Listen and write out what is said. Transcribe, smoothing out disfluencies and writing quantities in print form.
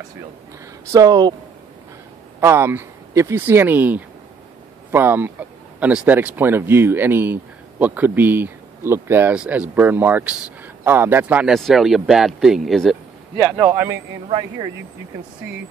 Field. So, if you see any, from an aesthetics point of view, any what could be looked as burn marks, that's not necessarily a bad thing, is it? Yeah, no, I mean, and right here you can see.